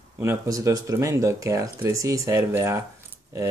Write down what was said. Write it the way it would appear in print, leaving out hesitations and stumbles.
Un apposito strumento che altresì serve a